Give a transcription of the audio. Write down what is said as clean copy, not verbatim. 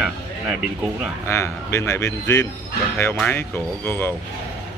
Này pin cũ rồi. À, pin này pin zin và theo máy của Google.